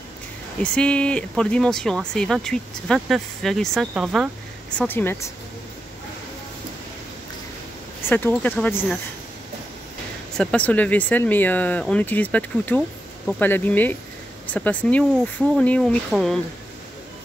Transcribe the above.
Et c'est pour les dimensions, hein, c'est 28, 29,5 par 20 cm. 7,99 €. Ça passe au lave-vaisselle, mais on n'utilise pas de couteau pour pas l'abîmer. Ça passe ni au four ni au micro-ondes.